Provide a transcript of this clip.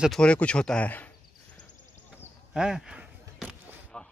से थोड़े कुछ होता है, हैं?